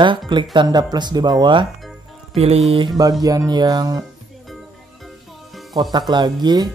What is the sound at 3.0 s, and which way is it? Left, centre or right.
Speech, centre.